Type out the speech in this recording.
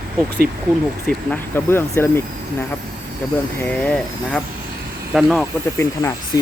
60คูณ60นะกระเบื้องเซรามิกนะครับ กระเบื้องแท้นะครับ ด้านนอกก็จะเป็นขนาด